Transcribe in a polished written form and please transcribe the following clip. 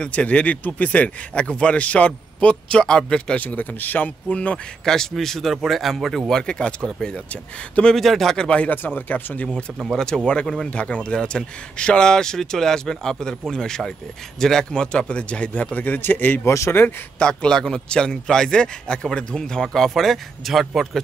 দিচ্ছে ready to পিসের একবারে সর্বোচ্চ আপডেট কালেকশন। দেখেন, সম্পূর্ণ কাশ্মীর সুতার উপরে এমব্রয়ডারি ওয়ার্কে কাজ করা পেয়ে যাচ্ছেন। তো মেবি যারা ঢাকার বাইরে আছেন, আমাদের ক্যাপশন যে হোয়াটসঅ্যাপ নাম্বার আছে, অর্ডার করে নেবেন। ঢাকার মধ্যে যারা আছেন সরাসরি চলে আসবেন আপনাদের পূর্ণিমার শাড়িতে, যেটা একমাত্র আপনাদের জাহিদ ভাই আপনাদেরকে দিচ্ছে এই বছরের তাক লাগানো চ্যালেঞ্জিং প্রাইজে, একেবারে ধুমধামাকা অফারে। ঝটপট করে।